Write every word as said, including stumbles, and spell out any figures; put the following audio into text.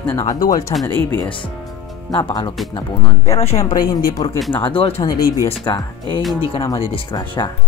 Na naka dual channel A B S, napakalupit na po nun. Pero syempre, hindi porket naka dual channel A B S ka, eh hindi ka na madidisgrasya.